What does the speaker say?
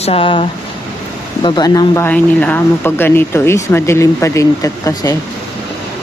Sa baba ng bahay nila amo pag ganito is madilim pa din kasi.